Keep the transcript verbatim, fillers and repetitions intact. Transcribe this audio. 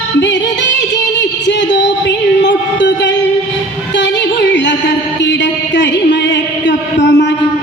വെറുതെ ജനിച്ചതോ പെൺമൊട്ടുകൾ, കനിവുള്ള കർക്കിടക്കരിമഴക്കൊപ്പമായി.